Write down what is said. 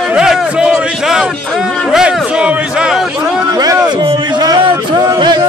Red Tories out! Red Tories out! Red Tories out! Red